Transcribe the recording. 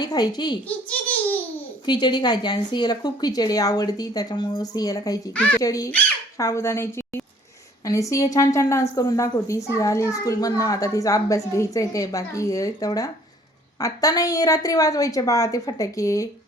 खायची? खिचडी खायची. आणि सियाला खूप खिचडी आवडती, त्याच्यामुळं सियाला खायची खिचडी साबुदाण्याची. आणि सिया छान छान डान्स करून दाखवती. सिया आली स्कूलमधनं, आता तिचा अभ्यास घ्यायचा आहे, काही बाकी आहे तेवढा. आत्ता नाही, रात्री वाजवायचे बा ते फटाके.